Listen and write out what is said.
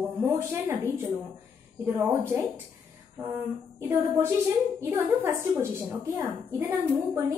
Motion அப்படின்னு சொல்லுவோம். இது ஒரு ஆப்ஜெக்ட். இதோட பொசிஷன், இது வந்து first position. Okay, இதை நான் மூவ் பண்ணி.